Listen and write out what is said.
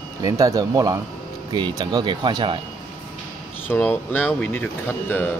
连带着墨囊给整个给换下来。 So now we need to cut the